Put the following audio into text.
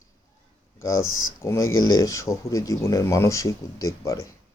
গাছ কমে গেলে শহুরে জীবনের মানসিক উদ্বেগ বাড়ে।